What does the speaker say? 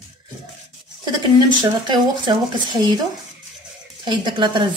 حتى داك النمش الرقيق حتى هو كتحيدو، تحيد داك la trace.